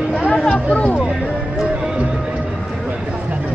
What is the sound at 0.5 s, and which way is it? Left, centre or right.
Music, left.